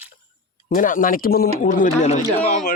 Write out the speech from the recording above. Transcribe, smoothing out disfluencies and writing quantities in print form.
ഇങ്ങനെ നനയ്ക്കുമ്പൊന്നും ഊർന്നു വരില്ലല്ലോ.